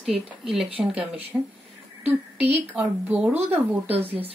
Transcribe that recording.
State Election Commission to take or borrow the voters list.